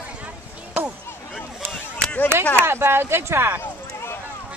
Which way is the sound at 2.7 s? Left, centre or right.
Right.